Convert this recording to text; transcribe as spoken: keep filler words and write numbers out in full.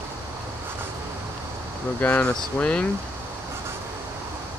Little guy on a swing.